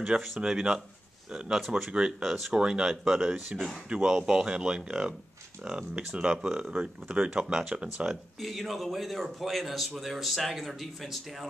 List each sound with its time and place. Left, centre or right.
0.4 s speech: centre
1.9 s speech: centre
3.9 s speech: centre
8.4 s speech: centre